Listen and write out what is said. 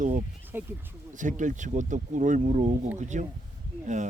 또 새길 치고. 새길 치고 또 꿀을 물어오고 그죠? 예.